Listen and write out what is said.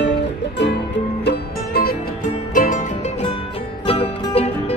(no speech)